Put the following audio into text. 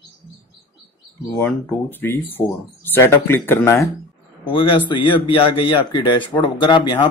1 2 3 4 setup click करना है। Okay guys, तो ये अभी आ गई है आपकी डैशबोर्ड। अगर आप यहाँ